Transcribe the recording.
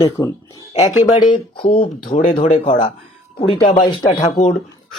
দেখুন, একেবারে খুব ধরে ধরে করা, 20টা 22টা ঠাকুর।